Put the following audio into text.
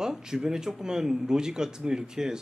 주변에 조그만 로직 같은 거 이렇게.